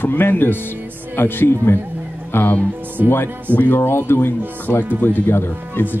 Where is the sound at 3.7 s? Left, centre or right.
Left.